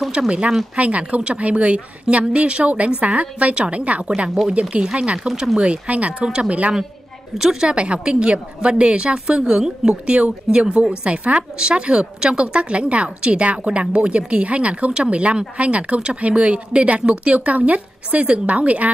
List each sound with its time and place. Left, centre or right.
0.2 s a woman's voice: right
4.5 s a woman's voice: right
7.6 s a woman's voice: right
11.5 s a woman's voice: centre; by 18.9 s right